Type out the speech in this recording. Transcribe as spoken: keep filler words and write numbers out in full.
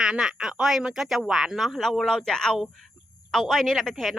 ารอ่ะอ่ะอ้อยมันก็จะหวานเนาะเราเราจะเอา เอาอ้อยนี่แหละไปแทน